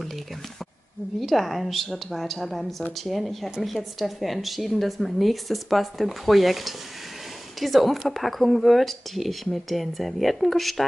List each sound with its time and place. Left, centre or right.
1.2 s a woman's voice: centre